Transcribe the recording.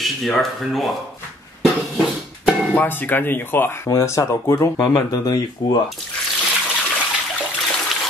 十几20分钟啊。瓜洗干净以后啊，我们要下到锅中，满满登登一锅啊。